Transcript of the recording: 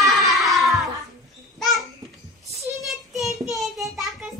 Dar cine te vede dacă